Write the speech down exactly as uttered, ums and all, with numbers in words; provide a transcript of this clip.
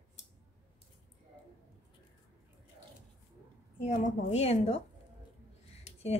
Y vamos moviendo. Si